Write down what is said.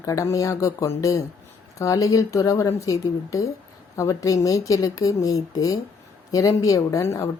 கடமையாக கொண்டு காலையில் துறவறம் செய்துவிட்டு அவற்றை மேய்ச்சலுக்கு மேய்த்து நிரம்பியவுடன்.